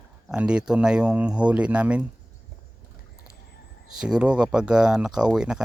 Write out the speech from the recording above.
Andito na yung huli namin. Siguro kapag nakauwi na kami.